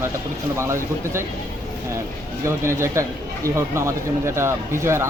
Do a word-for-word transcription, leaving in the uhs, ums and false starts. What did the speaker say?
একটা পরিচ্ছন্ন বাংলাদেশ করতে চাই। বিগত দিনে যে একটা ই হলো আমাদের জন্য যে একটা বিজয়ের।